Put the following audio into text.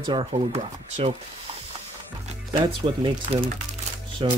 Are holographic, so that's what makes them so